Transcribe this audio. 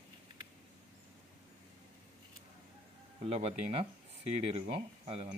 உள்ளே பார்த்தீங்கன்னா சீடு இருக்கும். அதை வந்து.